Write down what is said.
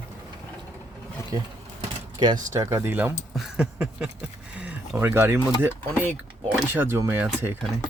ওকে, cash টাকা দিলাম। আমার গাড়ির মধ্যে অনেক পয়সা জমে আছে এখানে।